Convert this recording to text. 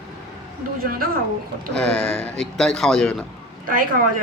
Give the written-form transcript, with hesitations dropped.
দুজনে তো খাবো, কত? হ্যাঁ, তাই খাওয়া যাবে না। তাই খাওয়া যাবে।